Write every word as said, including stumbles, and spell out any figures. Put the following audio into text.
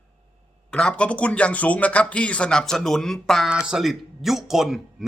กราบขอบพระคุณอย่างสูงนะครับที่สนับสนุนปลาสลิดยุคน